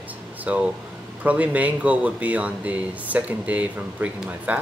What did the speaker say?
So probably main goal would be on the second day from breaking my fast.